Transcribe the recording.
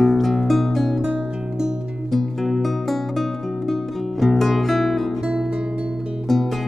(no speech)